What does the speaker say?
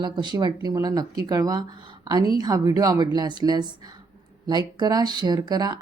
कशी वाटली मला नक्की कळवा आणि हा व्हिडिओ आवडला असल्यास लाईक करा, शेअर करा.